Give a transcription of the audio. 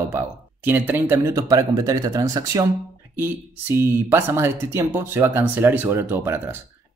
Pago. Tiene 30 minutos para completar esta transacción y si pasa más de este tiempo se va a cancelar y se va a volver todo para atrás.